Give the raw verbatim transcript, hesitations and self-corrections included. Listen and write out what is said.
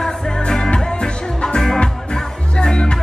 Celebration of our life.